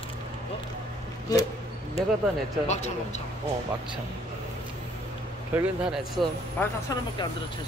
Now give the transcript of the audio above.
어? 내가 다 냈잖아. 막창, 막창. 어, 막창. 결국엔 다 냈어. 14,000원밖에 안 들었지.